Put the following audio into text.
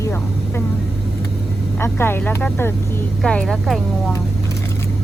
เหลืองเป็น ไก่แล้วก็ turkey ไก่แล้วไก่งวง